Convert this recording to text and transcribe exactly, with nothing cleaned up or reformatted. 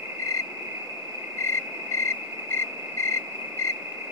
(no speech)